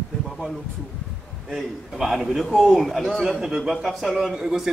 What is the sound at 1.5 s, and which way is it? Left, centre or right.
A man's voice, centre.